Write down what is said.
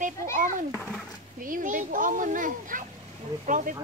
Peb pub 20,000, yuav ib mees peb pub 20,000 na. Plaub peb pub.